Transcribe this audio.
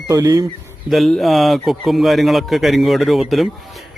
തൊലിയും കൊക്കും കാര്യങ്ങളൊക്കെ കരിങ്കോയുടെ രൂപത്തിലും.